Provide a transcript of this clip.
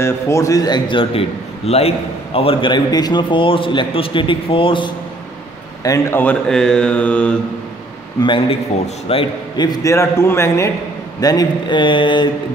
Force is exerted, like our gravitational force, electrostatic force and our magnetic force, right? If there are two magnet, then if